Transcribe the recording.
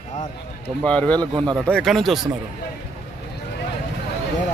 96,000 కొన్నారట. ఎక్కడి నుంచి వస్తున్నారు?